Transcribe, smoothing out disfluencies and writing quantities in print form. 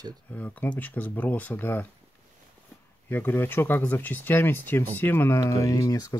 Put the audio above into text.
Кнопочка сброса, да. Я говорю, а что, как с запчастями, с тем всем? Она мне сказала.